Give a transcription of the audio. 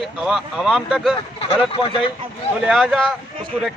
अवाम तक गलत पहुंचाई, तो लिहाजा उसको।